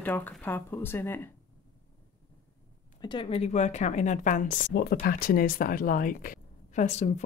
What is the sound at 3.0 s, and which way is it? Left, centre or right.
A woman's voice, centre.